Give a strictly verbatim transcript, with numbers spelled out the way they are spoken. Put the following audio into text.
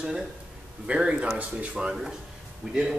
In it. Very nice fish finders. We did it.